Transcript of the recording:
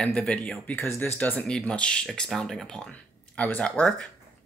End the video because this doesn't need much expounding upon. I was at work.